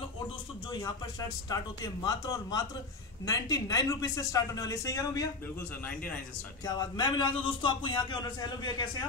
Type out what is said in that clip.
और दोस्तों जो यहाँ पर शर्ट स्टार्ट होती है मात्र और मात्र 99 रुपीज से स्टार्ट होने वाली है। सही कह रहा हूँ भैया? बिल्कुल सर, 99 से स्टार्ट। क्या बात। मैं मिला दूं दोस्तों आपको यहाँ के ओनर से। हेलो भैया, कैसे हैं?